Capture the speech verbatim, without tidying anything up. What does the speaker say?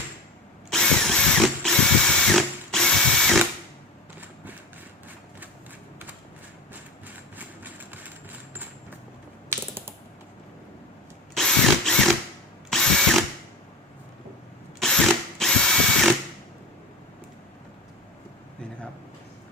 นี่นะครับ